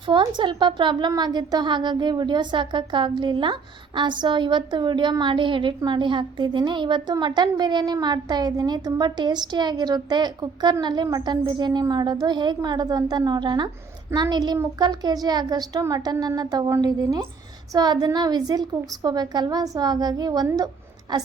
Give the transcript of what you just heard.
Phone ಸ್ವಲ್ಪ problem ಆಗಿತ್ತು, ಹಾಗಾಗಿ ವಿಡಿಯೋಸ್ ಹಾಕೋಕ್ಕಾಗಲಿಲ್ಲ. ಸೊ ಇವತ್ತು ವಿಡಿಯೋ ಮಾಡಿ ಎಡಿಟ್ ಮಾಡಿ ಹಾಕ್ತಿದ್ದೀನಿ. ಇವತ್ತು ಮಟನ್ ಬಿರಿಯಾನಿ ಮಾಡ್ತಾಯಿದ್ದೀನಿ. ತುಂಬ ಟೇಸ್ಟಿಯಾಗಿರುತ್ತೆ. ಕುಕ್ಕರ್ನಲ್ಲಿ ಮಟನ್ ಬಿರಿಯಾನಿ ಮಾಡೋದು ಹೇಗೆ ಮಾಡೋದು ಅಂತ ನೋಡೋಣ. ನಾನಿಲ್ಲಿ 3/4 ಕೆಜಿ ಆಗೋಷ್ಟು ಮಟನನ್ನು ತೊಗೊಂಡಿದ್ದೀನಿ. ಸೊ ಅದನ್ನು ವಿಸಿಲ್ ಕೂಗಿಸ್ಕೋಬೇಕಲ್ವ, ಸೊ ಹಾಗಾಗಿ ಒಂದು.